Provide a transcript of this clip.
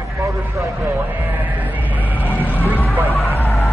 Motorcycle and the street bike.